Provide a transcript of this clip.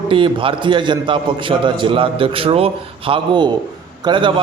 ಭಾರತೀಯ ಜನತಾ ಪಕ್ಷದ ಜಿಲ್ಲಾಧ್ಯಕ್ಷರು ಹಾಗೂ ಕಳೆದ.